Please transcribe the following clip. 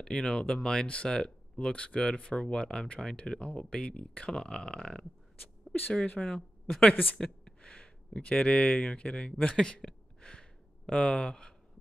You know, the mindset looks good for what I'm trying to do. Oh, baby, come on. Are we serious right now? I'm kidding. I'm kidding.